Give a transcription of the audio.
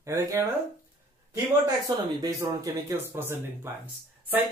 ഏതൊക്കെയാണ്? Chemotaxonomy based on chemicals present in plants.